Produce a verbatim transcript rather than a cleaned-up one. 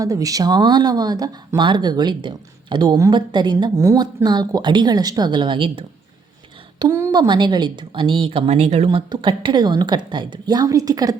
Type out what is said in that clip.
ವಿಶಾಲವಾದ ಮಾರ್ಗಗಳಿದ್ದವು. ಅದು ಒಂಬತ್ತರಿಂದ ಮೂವತ್ತ್ನಾಲ್ಕು ಅಡಿಗಳಷ್ಟು ಅಗಲವಾಗಿದ್ದವು. ತುಂಬ ಮನೆಗಳಿದ್ದವು. ಅನೇಕ ಮನೆಗಳು ಮತ್ತು ಕಟ್ಟಡವನ್ನು ಕಟ್ತಾಯಿದ್ರು. ಯಾವ ರೀತಿ ಕಟ್ತಾ.